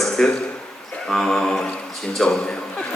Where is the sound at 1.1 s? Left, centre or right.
Centre.